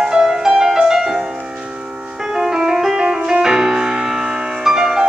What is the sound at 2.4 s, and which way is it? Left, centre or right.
Music, centre.